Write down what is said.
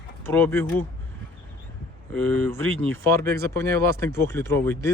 Пробігу. В рідній фарбі, як запевняє власник, 2-літровий дизель.